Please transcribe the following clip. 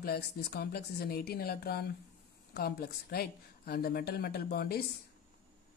This complex is an 18 electron complex, right? And the metal metal bond is